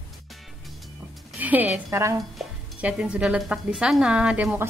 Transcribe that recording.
Okey, sekarang si Atin sudah letak di sana. Dia mau kasih